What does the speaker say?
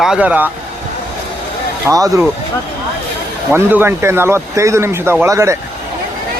ಸಾಗರ. ಆದರೂ 1 ಗಂಟೆ 45 ನಿಮಿಷದ ಒಳಗಡೆ.